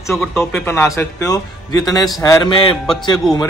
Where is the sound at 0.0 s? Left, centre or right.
Centre.